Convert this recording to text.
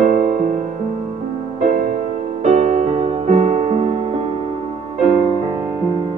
(no speech)